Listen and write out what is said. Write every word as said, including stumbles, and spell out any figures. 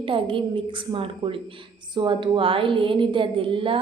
ನೀಟಾಗಿ ಮಿಕ್ಸ್ ಮಾಡ್ಕೊಳ್ಳಿ. ಸೊ ಅದು ಆಯಿಲ್ ಏನಿದೆ ಅದೆಲ್ಲ.